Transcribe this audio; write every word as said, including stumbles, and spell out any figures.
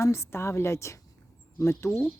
Нам ставлять мету.